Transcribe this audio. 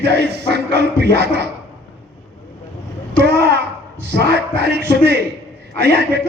વિજય સંકલ્પ યાત્રા. તો આ 7 તારીખ સુધી અહીંયા.